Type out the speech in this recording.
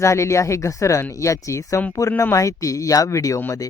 झालेली आहे घसरण, याची संपूर्ण माहिती या व्हिडिओमध्ये.